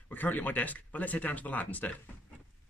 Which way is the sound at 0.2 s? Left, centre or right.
Centre.